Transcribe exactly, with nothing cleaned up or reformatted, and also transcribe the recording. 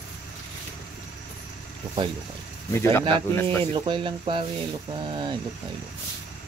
Lukay, lukay. Lukay Medyo dakdak natin. Lukay lang pare. Lukay, lukay, lukay.